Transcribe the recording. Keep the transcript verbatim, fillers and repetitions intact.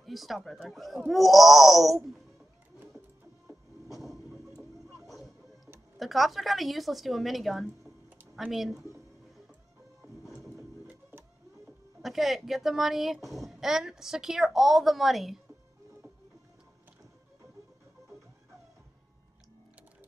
You stop right there. Whoa! The cops are kinda useless to a minigun. I mean... Okay, get the money and secure all the money.